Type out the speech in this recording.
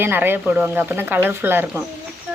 நிறைய போடுவாங்க, அப்போ தான் கலர்ஃபுல்லாக இருக்கும்.